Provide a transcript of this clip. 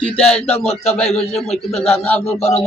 তেতিয়া একদম মদ খাবাই গৈছে, মই কিবা জানা আপোনালোকৰ।